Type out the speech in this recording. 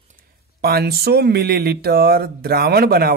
500 millilitre દ્રાવણ બનાવવા.